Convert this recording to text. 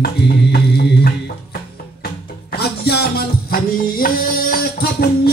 Agyaman kami.